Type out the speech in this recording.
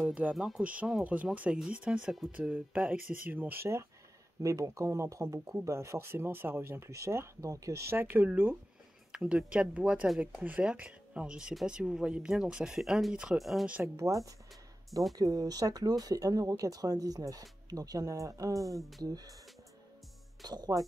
De la marque Auchan, heureusement que ça existe, hein, ça coûte pas excessivement cher. Mais bon, quand on en prend beaucoup, ben forcément ça revient plus cher. Donc chaque lot de 4 boîtes avec couvercle, alors je sais pas si vous voyez bien, donc ça fait 1 litre 1 chaque boîte. Donc chaque lot fait 1,99 €. Donc il y en a 1, 2, 3,